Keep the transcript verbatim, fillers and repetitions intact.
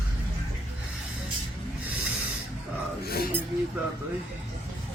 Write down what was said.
Ah, tatay.